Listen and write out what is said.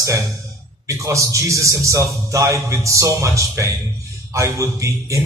Because Jesus himself died with so much pain, I would be